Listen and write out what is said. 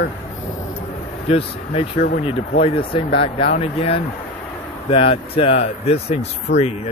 Just make sure when you deploy this thing back down again that this thing's free.